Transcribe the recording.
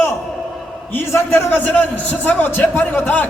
이 상태로 가서는 수사고 재판이고 다.